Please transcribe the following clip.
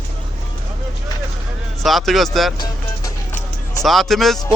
Saati göster. Saatimiz.